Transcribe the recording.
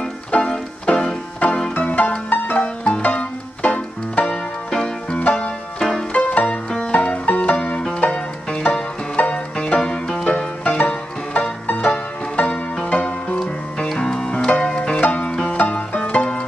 (no speech)